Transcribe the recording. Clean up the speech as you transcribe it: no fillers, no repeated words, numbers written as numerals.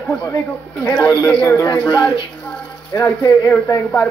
Pussy nigga. And I can tell you everything about it. And I can tell you everything about it.